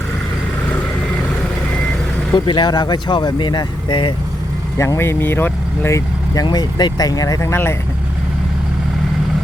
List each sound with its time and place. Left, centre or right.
2.3 s speech: left
4.9 s speech: left
6.3 s speech: left
7.4 s speech: left